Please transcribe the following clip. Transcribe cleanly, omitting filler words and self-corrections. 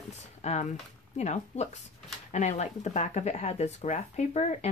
you know, looks. And I like that the back of it had this graph paper, and